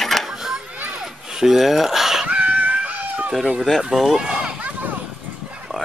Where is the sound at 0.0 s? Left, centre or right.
Centre.